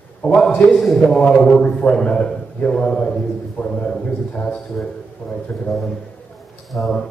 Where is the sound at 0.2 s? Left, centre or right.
Centre.